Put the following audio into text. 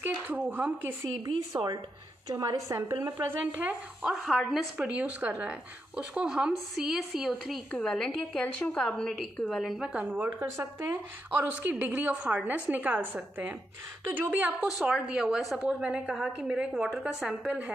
के थ्रू हम किसी भी सॉल्ट जो हमारे सैंपल में प्रेजेंट है और हार्डनेस प्रोड्यूस कर रहा है उसको हम CaCO3 equivalent या calcium carbonate equivalent में कन्वर्ट कर सकते हैं और उसकी degree of hardness निकाल सकते हैं। तो जो भी आपको सॉल्ट दिया हुआ है, सपोज मैंने कहा कि मेरा एक वाटर का सैंपल है।